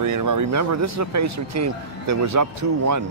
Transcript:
In a row. Remember, this is a Pacer team that was up 2-1.